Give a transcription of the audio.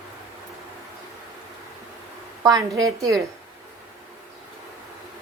पांढरे तीळ.